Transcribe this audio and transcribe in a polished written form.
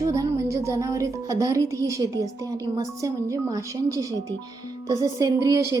पशुधन म्हणजे जनावरे आधारित ही शेती असते आणि मत्स्य म्हणजे माशांची शेती. तसेच सेंद्रिय शेती.